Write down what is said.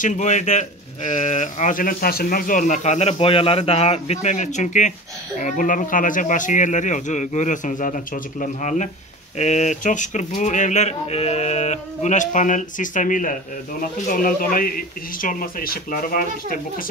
Için bu evde acilen taşınmak zorunda kaldılar. Boyaları daha bitmemiş çünkü bunların kalacak başka yerleri yok. Görüyorsunuz zaten çocukların halini. Çok şükür bu evler güneş panel sistemiyle donatıldı. Ondan dolayı hiç olmazsa ışıkları var. İşte bu kısım.